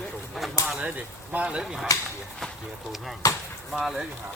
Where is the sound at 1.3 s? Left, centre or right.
Centre.